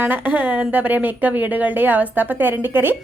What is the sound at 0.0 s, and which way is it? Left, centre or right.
Speech, right.